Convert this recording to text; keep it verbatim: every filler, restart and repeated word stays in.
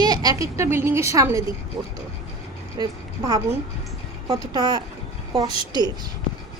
এক একটা বিল্ডিংয়ের সামনের দিক পড়তো। ভাবুন কতটা কষ্টের।